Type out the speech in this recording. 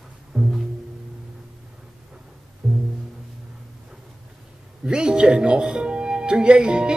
Weet jij nog, toen jij